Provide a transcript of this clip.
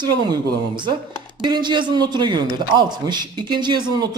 Uygulamamıza. Birinci yazılı notuna girin dedi. 60. İkinci yazılı notu.